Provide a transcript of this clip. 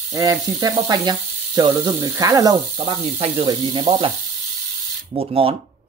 Em xin phép bóp phanh nhá. Chờ nó dừng thì khá là lâu. Các bác nhìn phanh R7000 em bóp này. Một ngón.